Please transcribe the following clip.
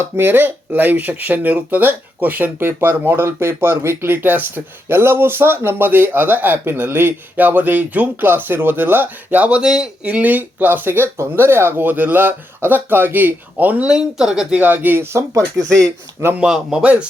ಆತ್ಮೀಯರೇ, live section ಇರುತ್ತದೆ. Question paper, model paper, weekly test ಎಲ್ಲವೂ ಸಹ ನಮ್ಮದೇ ಆದ ಆ್ಯಪಿನಲ್ಲಿ. ಯಾವುದೇ ಜೂಮ್ ಕ್ಲಾಸ್ ಇರುವುದಿಲ್ಲ, ಯಾವುದೇ ಇಲ್ಲಿ ಕ್ಲಾಸಿಗೆ ತೊಂದರೆ ಆಗುವುದಿಲ್ಲ. ಅದಕ್ಕಾಗಿ ಆನ್ಲೈನ್ ತರಗತಿಗಾಗಿ ಸಂಪರ್ಕಿಸಿ ನಮ್ಮ ಮೊಬೈಲ್.